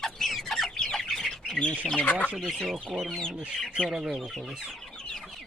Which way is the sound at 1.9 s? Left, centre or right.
Left.